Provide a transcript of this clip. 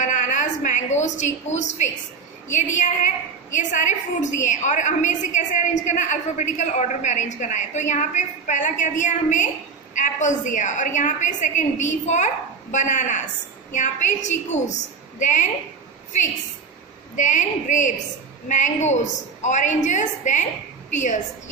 Bananas, mangoes, chikoo, figs, ये दिया है। ये सारे फ्रूट्स दिए हैं और हमें इसे कैसे अरेंज करना है, अल्फाबेटिकल ऑर्डर में अरेंज करना है। तो यहाँ पे पहला क्या दिया हमें, एप्पल्स दिया, और यहाँ पे second B for bananas, यहाँ पे chikoos, then figs, then grapes, mangoes, oranges, then pears.